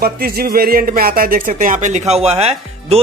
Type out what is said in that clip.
32 GB variant में आता है, देख सकते हैं यहाँ पे लिखा हुआ है। 2